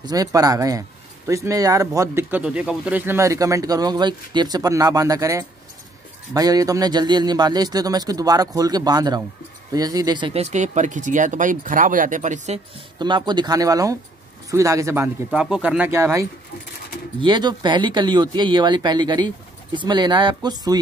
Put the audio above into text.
इसमें पर आ गए हैं। तो इसमें यार बहुत दिक्कत होती है कबूतर, इसलिए मैं रिकमेंड करूँगा कि भाई टेप से पर ना बांधा करें भाई। और ये तो हमने जल्दी जल्दी बांध लिया, इसलिए तो मैं इसको दोबारा खोल के बांध रहा हूँ। तो जैसे कि देख सकते हैं इसके ये पर खिंच गया है, तो भाई ख़राब हो जाते हैं पर इससे। तो मैं आपको दिखाने वाला हूँ सुई धागे से बांध के। तो आपको करना क्या है भाई, ये जो पहली कली होती है, ये वाली पहली कली, इसमें लेना है आपको सुई।